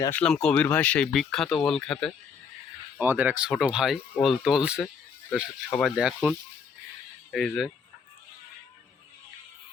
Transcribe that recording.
আসলাম কবির ভাই সেই বিখ্যাত ওল খেতে। আমাদের এক ছোট ভাই ওল তুলছে, তো সবাই দেখুন। এই যে।